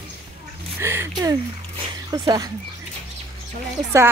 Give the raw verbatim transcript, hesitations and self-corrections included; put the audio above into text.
อุตส่าห์ อุตส่าห์